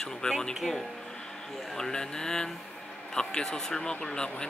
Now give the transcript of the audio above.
2,500원이고 원래는 밖에서 술 먹으려고.